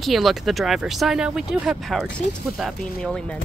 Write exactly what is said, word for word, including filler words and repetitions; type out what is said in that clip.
Taking a look at the driver's side now, we do have powered seats, with that being the only